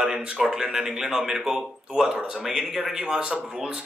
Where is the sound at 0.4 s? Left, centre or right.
Centre.